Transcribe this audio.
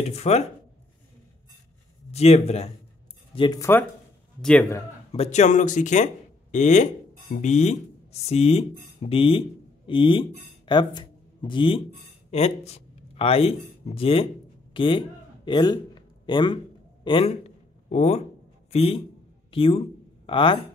For zebra, Z for zebra. बच्चों हम लोग सीखे A B C D E F G H I J K L M N O P Q R।